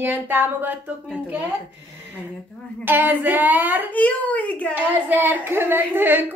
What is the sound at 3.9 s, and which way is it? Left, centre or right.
Speech, left.